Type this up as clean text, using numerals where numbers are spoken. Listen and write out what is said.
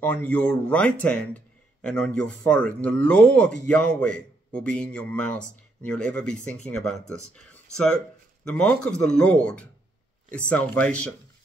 On your right hand and on your forehead. And the law of Yahweh will be in your mouth, and you'll ever be thinking about this. So the mark of the Lord is salvation.